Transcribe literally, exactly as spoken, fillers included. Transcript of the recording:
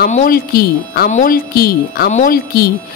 আমলকি, আমলকি, আমলকি।